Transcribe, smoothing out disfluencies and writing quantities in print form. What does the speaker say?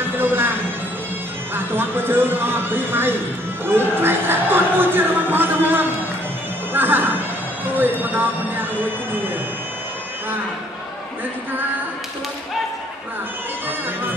គីឡូក្រាមបាទទាត់មួយជើងរបស់ព្រីម៉ៃលូកឆ្វេងដាក់ទាត់មួយជើងរបស់ផលសវនបាទមួយម្ដងម្នាក់រួចគ្នាបាទនេះជាការទាត់បាទ។